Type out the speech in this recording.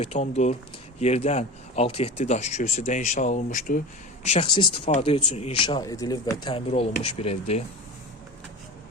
Betondur. Yerdən 6-7 daş kürsüdə inşa olunmuşdur. Şəxsi istifadə üçün inşa edilib və təmir olunmuş bir evdir.